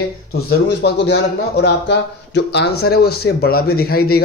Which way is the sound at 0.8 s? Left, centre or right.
Left.